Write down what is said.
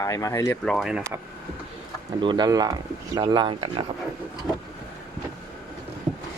ายมาให้เรียบร้อยนะครับ มาดูด้านล่างกันนะครับ